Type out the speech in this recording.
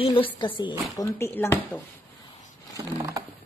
Kilos kasi, konti lang to.